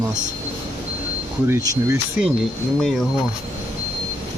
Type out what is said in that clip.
У нас коричневий, синій, і ми його.